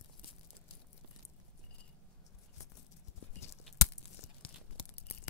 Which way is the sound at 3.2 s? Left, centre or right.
Left.